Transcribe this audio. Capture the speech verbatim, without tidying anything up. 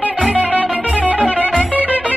(no speech)